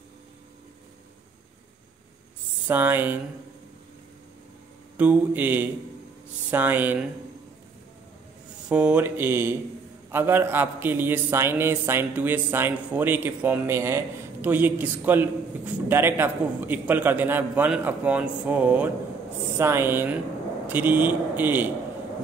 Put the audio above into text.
Sine 2a sine 4a। अगर आपके लिए sine A sine 2a sine 4a के फॉर्म में है तो ये किसको डायरेक्ट आपको इक्वल कर देना है 1/4 साइन 3a।